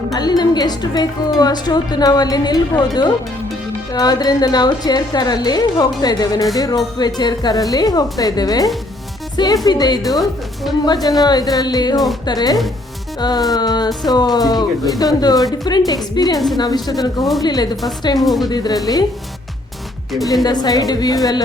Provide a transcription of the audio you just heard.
ಅಲ್ಲಿ ನಮ್ಗೆ ಎಷ್ಟು ಬೇಕು ಅಷ್ಟು ಹೊತ್ತು ನಾವು ಅಲ್ಲಿ ನಿಲ್ಬೋದು. ಅದರಿಂದ ನಾವು ಚೇರ್ ಕಾರಲ್ಲಿ ಹೋಗ್ತಾ ಇದ್ದೇವೆ. ನೋಡಿ, rope way chair ಕಾರಲ್ಲಿ ಹೋಗ್ತಾ ಇದ್ದೇವೆ. ಸೇಫ್ ಇದೆ ಇದು. ತುಂಬ ಜನ ಇದರಲ್ಲಿ ಹೋಗ್ತಾರೆ. ಸೊ ಇದೊಂದು ಡಿಫ್ರೆಂಟ್ ಎಕ್ಸ್ಪೀರಿಯನ್ಸ್. ನಾವು ಇಷ್ಟು ತನಕ ಹೋಗಲಿಲ್ಲ, ಇದು ಫಸ್ಟ್ ಟೈಮ್ ಹೋಗುದು ಇದರಲ್ಲಿ. ಇಲ್ಲಿಂದ ಸೈಡ್ ವ್ಯೂ ಎಲ್ಲ.